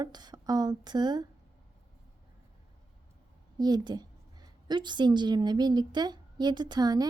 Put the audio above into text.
6, 7. 3 zincirimle birlikte 7 tane.